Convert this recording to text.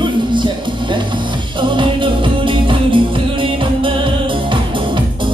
둘, 셋, 넷. 오늘도 우리 둘이 둘이 만나.